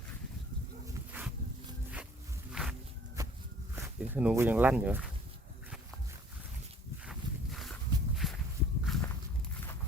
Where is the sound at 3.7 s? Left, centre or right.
Centre.